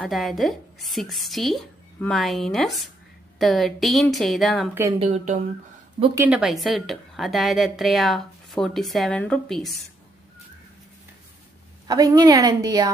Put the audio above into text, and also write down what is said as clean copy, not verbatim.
അതായത് 60 മൈനസ് 13 ചെയ്താൽ നമുക്ക് എന്ത് കിട്ടും? ബുക്കിന്റെ പൈസ കിട്ടും. അതായത് എത്രയാ? 47 റുപ്പീസ്. അപ്പൊ ഇങ്ങനെയാണ് എന്ത് ചെയ്യുക?